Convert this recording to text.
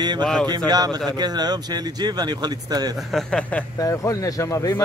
מחכים גם, מחכה ליום שיהיה לי ג'יפ ואני אוכל להצטרף. אתה יכול, נשמה, ואם